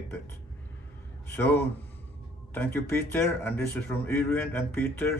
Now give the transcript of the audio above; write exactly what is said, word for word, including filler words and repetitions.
It. So thank you, Peter, and this is from Yrvind and Peter.